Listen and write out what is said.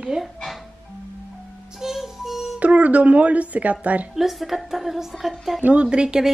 Tror du de har lussekatter? Lussekatter, lussekatter. Nå drikker vi.